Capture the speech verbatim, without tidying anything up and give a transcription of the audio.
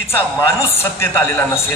माणूस सत्तेत आलेला नसेल.